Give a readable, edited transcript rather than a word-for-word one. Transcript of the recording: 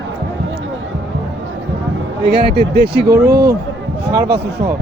এখানে একটি দেশি গরু ষাঁড় বাছুর সহ।